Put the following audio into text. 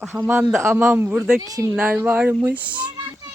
Aman da aman, burada kimler varmış?